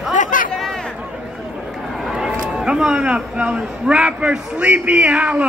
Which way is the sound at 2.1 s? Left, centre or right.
Centre.